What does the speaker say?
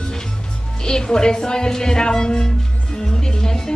Y por eso él era un dirigente.